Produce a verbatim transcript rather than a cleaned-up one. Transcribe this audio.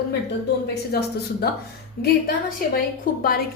भेटतात, दोनपेक्षा जास्त सुद्धा. घेताना शेवाई खूप बारीक.